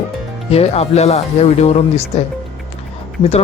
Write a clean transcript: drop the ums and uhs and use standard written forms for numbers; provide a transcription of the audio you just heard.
हे आपल्याला या व्हिडिओवरून दिसतंय. मित्रांनो.